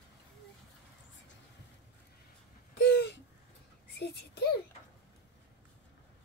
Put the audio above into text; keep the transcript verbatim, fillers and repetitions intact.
Sixty-three.